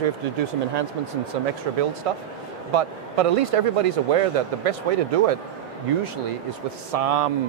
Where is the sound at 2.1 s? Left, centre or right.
Right.